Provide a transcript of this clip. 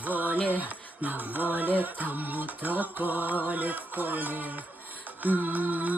Волі, на волі, там у тополі в полі.